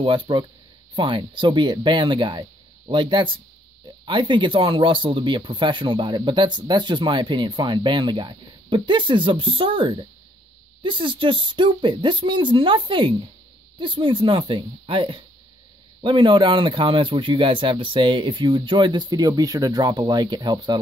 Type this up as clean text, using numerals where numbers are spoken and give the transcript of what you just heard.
Westbrook, fine, so be it. Ban the guy. Like, I think it's on Russell to be a professional about it, but that's just my opinion. Fine, ban the guy. But this is absurd. This is just stupid. This means nothing. This means nothing. Let me know down in the comments what you guys have to say. If you enjoyed this video, be sure to drop a like. It helps out.